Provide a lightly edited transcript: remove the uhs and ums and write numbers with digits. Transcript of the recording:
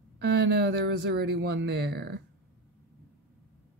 I know there was already one there.